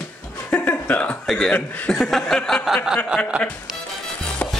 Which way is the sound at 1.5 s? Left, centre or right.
Left.